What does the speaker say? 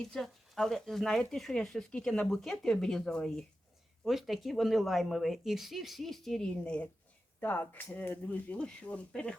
Але знаєте, що я ще скільки на букети обрізала їх? Ось такі вони лаймові. І всі-всі стерильні. Так, друзі, ось вам.